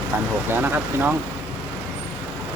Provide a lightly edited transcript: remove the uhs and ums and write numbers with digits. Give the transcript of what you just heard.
1,600แล้วนะครับพี่น้อง